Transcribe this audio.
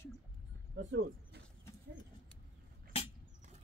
رسول.